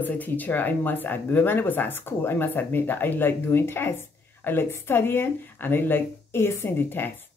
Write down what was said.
Was a teacher, I must admit, when I was at school, I must admit that I like doing tests. I like studying and I like acing the test.